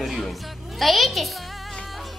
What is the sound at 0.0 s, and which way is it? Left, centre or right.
Speech, centre.